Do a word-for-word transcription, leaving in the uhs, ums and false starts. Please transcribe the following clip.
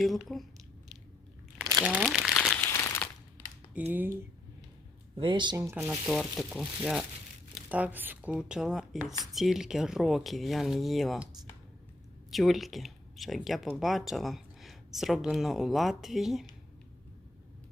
Тарілку. Так. І вишенька на тортику. Я так скучила, і стільки років я не їла тюльки, що як я побачила, зроблено у Латвії.